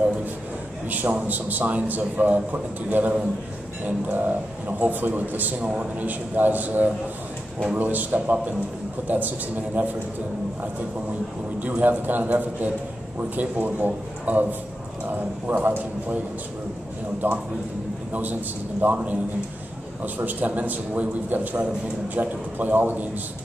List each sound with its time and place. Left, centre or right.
0.8 s a man's voice: right
11.6 s a man's voice: right
15.4 s a man's voice: right
17.2 s a man's voice: right